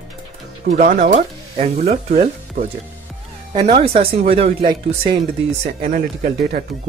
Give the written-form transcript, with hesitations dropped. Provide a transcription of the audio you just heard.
to run our Angular 12 project. And now it's asking whether we'd like to send this analytical data to